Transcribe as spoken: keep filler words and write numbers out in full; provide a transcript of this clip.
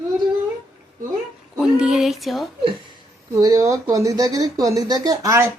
কোন দিকে দেখছো? ওরে বাবা, কোন দিক দেখে রে, কোন দিক দেখে, আয়।